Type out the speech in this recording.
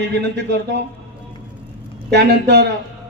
विनंती करतो. त्यानंतर.